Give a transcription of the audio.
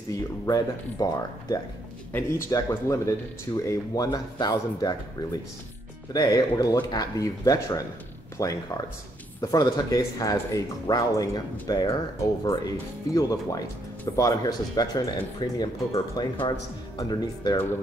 The Red Bar deck, and each deck was limited to a 1,000 deck release. Today, we're going to look at the Veteran playing cards. The front of the tuck case has a growling bear over a field of white. The bottom here says Veteran and Premium Poker playing cards. Underneath there, really